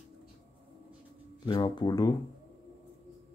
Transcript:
50.